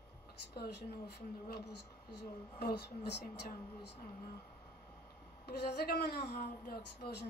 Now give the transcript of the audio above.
Explosion or from the Rebels cruise or both from the same time, because I don't know. Because I think I'm gonna know how the explosion.